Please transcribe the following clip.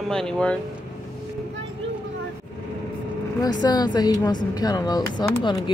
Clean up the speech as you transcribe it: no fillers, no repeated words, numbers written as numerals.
Money worth. My son said he wants some cantaloupe, so I'm gonna get.